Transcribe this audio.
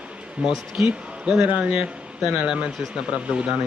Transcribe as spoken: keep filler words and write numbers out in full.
Mostki. Generalnie ten element jest naprawdę udany.